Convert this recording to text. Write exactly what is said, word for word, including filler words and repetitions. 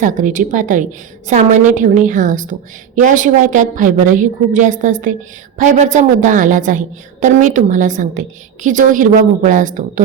साखरेची पातळी सामान्य ठेवणे हा असतो. याशिवाय त्यात फायबरही खूप जास्त असते. फायबरचा मुद्दा आलाच आहे तर मी तुम्हाला सांगते की जो हिरवा भोपळा असतो तो.